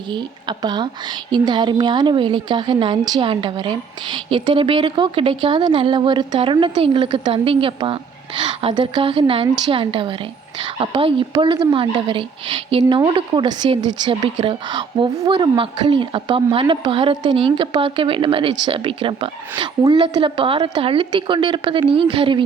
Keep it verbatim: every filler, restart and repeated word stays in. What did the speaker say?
அப்பா, இந்த அருமையான வேலைக்காக நன்றி ஆண்டவரே. எத்தனை பேருக்கோ கிடைக்காத நல்ல ஒரு தருணத்தை எங்களுக்கு தந்தீங்கப்பா, அதற்காக நன்றி ஆண்டவரே. அப்பா, இப்பொழுதும் ஆண்டவரே, என்னோடு கூட சேர்ந்து ஜெபிக்கிற ஒவ்வொரு மக்களின் அப்பா மன பாரத்தை நீங்கள் பார்க்க வேண்டும் என்று ஜெபிக்கிறேன்ப்பா. உள்ளத்தில் பாரத்தை அழுத்தி கொண்டு இருப்பதை நீங்கள் அறிவீங்க.